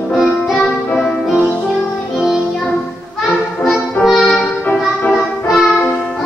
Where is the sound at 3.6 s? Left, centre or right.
Centre.